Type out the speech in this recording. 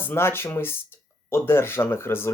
Значимість одержаних результатів.